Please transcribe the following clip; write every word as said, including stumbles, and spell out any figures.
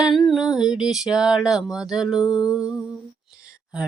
ಹಿಡಿಸ್ಯಾಳ ಮೊದಲು.